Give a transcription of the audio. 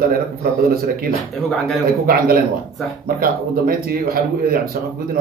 Rag fara badan oo saraakiil ah ay ku gacan galeen. Ay ku gacan galeen waa. Marka ugu dambeyntii waxaa lagu eedeeyay Cabdirisaaq Guud.